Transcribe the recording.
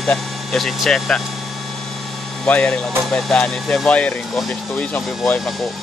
Ja sitten se, että vaijerilla kun vetää, niin siihen vaijeriin kohdistuu isompi voima kuin.